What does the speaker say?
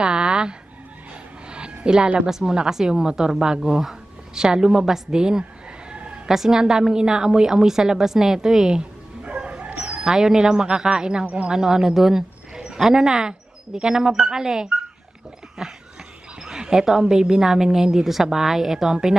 Ilalabas muna kasi yung motor bago siya lumabas din. Kasi nga ang daming inaamoy-amoy sa labas na ito eh. Ayaw nilang makakain ng kung ano-ano dun. Ano na? Hindi ka na mapakali. Ito ang baby namin ngayon dito sa bahay. Ito ang